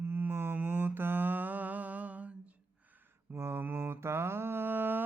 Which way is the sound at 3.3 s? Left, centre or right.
Right.